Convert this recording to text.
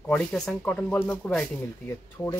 कौड़ी के संग कॉटन बॉल में आपको वैरायटी मिलती है। थोड़े।